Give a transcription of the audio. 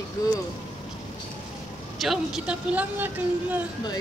Cikgu. Jom kita pulanglah ke rumah.